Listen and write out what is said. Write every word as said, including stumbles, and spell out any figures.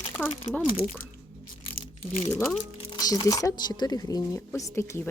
Бамбук біла шістдесят чотири гривні. Ось такі.